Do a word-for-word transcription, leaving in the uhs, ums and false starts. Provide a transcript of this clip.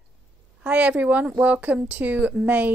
Hi everyone, welcome to May.